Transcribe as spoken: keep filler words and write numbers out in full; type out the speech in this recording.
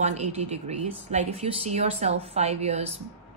one eighty degrees. Like if you see yourself five years.